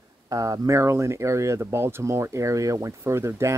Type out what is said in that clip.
Maryland area, the Baltimore area, went further down.